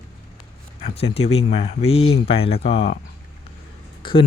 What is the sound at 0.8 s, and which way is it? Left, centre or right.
Speech, left.